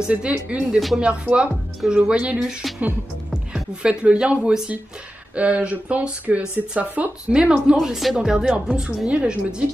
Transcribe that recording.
C'était une des premières fois que je voyais Lush. Vous faites le lien vous aussi. Je pense que c'est de sa faute, mais maintenant j'essaie d'en garder un bon souvenir et je me dis